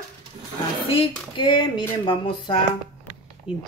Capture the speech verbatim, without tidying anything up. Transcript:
Así que miren, vamos a